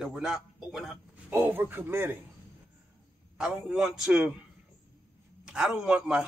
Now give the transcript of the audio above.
That we're not overcommitting. I don't want my